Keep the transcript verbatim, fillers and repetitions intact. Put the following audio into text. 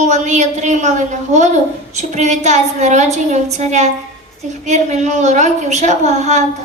Вони й отримали нагоду, щоб привітати з народженням царя. З тих пір минуло років вже багато.